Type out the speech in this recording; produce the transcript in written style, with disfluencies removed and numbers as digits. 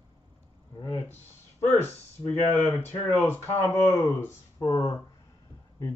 All right, first we got materials combos for New